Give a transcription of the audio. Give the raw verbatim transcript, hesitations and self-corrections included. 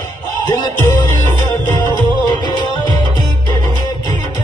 दिल चोरी।